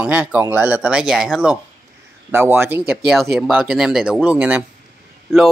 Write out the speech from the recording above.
Ha, còn lại là tay lái dài hết luôn. Đầu bò chiến kẹp dao thì em bao cho anh em đầy đủ luôn nha anh em. Lô.